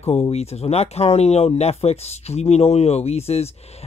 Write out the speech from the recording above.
Releases. So not counting, Netflix streaming only releases.